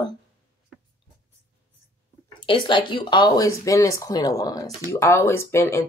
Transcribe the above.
It's like you always been this Queen of Wands. You always been in